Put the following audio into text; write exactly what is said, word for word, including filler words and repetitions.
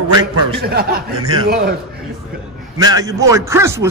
Rank person than him. He was. Now, your boy Chris was.